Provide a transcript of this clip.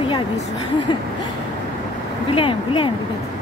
Я вижу. Гуляем, гуляем, ребят.